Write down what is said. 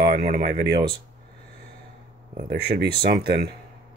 In one of my videos. There should be something.